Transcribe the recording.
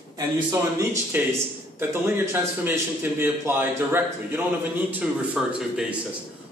And you saw in each case that the linear transformation can be applied directly. You don't even need to refer to a basis.